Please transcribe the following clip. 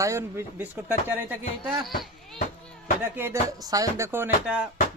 Sayan biscuit খাচ্ছে। আর এটা কি, এটা সায়ন দেখুন, এটা।